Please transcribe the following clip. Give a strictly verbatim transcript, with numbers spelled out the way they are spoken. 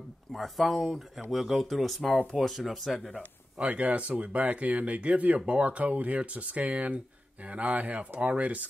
My phone, and we'll go through a small portion of setting it up. All right, guys, so we're back in. They give you a barcode here to scan, and I have already scanned.